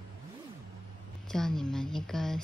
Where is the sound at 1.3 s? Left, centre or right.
Centre.